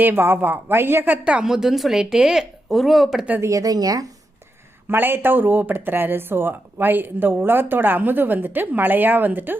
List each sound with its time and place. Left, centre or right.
0.0 s speech: right
1.2 s a woman's voice: centre
3.4 s speech: right
4.9 s speech: right